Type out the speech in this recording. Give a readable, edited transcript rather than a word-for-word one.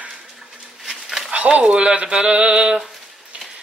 A whole lot of butter.